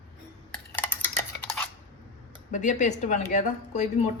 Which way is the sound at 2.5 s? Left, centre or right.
Left.